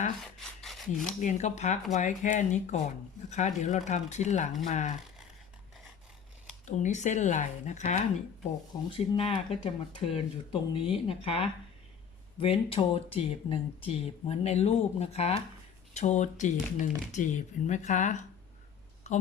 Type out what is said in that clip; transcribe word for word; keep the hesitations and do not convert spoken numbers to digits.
นี่นักเรียนก็พักไว้แค่นี้ก่อนนะคะ เดี๋ยวเราทำชิ้นหลังมา ตรงนี้เส้นไหล่นะคะนี่ปกของชิ้นหน้าก็จะมาเทิร์นอยู่ตรงนี้นะคะ เว้นโชว์จีบหนึ่งจีบเหมือนในรูปนะคะ โชว์จีบหนึ่งจีบเห็นไหมคะ